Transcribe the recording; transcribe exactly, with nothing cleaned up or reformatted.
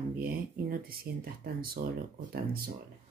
Cambie y no te sientas tan solo o tan sola.